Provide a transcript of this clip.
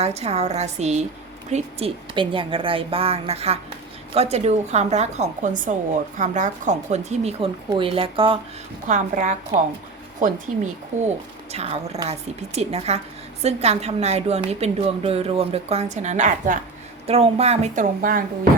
ชาวราศีพฤศจิกเป็นอย่างไรบ้างนะคะ ก็จะดูความรักของคนโสด ความรักของคนที่มีคนคุย และก็ความรักของคนที่มีคู่ชาวราศีพิจิกนะคะ ซึ่งการทำนายดวงนี้เป็นดวงโดยรวมโดยกว้างฉะนั้นอาจจะตรงบ้างไม่ตรงบ้างดูอย่าง